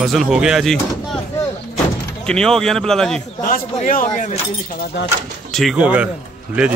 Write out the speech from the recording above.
वजन हो गया जी। किन्नियां हो गई ने बिलाला जी? 10 पूरियां हो गया इंशाअल्लाह, 10। ठीक हो गया, ले जी।